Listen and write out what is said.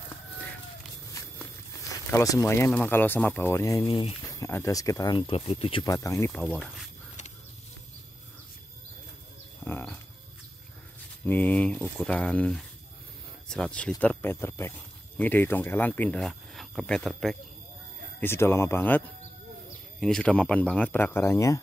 Kalau semuanya memang kalau sama bawornya ini ada sekitaran 27 batang ini bawor. Nah, ini ukuran 100 liter Peterbag. Ini dari dongkelan pindah ke Peterbag. Ini sudah lama banget. Ini sudah mapan banget perakarannya.